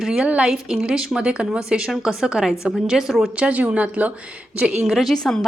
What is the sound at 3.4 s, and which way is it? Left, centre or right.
A woman's voice, centre.